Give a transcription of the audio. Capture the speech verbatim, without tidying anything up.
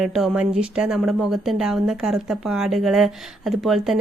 കേട്ടോ. മഞ്ചിഷ്ട നമ്മുടെ മുഖത്തുണ്ടാവുന്ന കറുത്ത പാടുകൾ, അതുപോലെ തന്നെ.